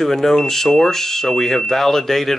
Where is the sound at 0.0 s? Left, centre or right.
Centre.